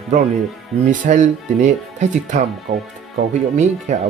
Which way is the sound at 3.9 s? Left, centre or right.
Right.